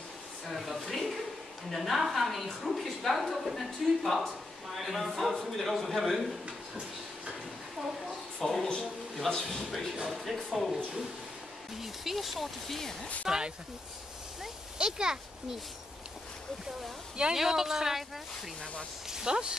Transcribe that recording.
Wat drinken en daarna gaan we in groepjes buiten op het natuurpad. Maar waar gaan we het erover hebben? Vogels. Ja, wat speciaal trekvogels, hoor. Hier 4 soorten veren. Schrijven. Nee? Ik niet. Ik wel. Jij wat opschrijven? Prima, Bas. Bas?